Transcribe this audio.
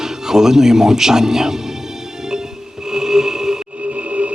Хвилиною мовчання.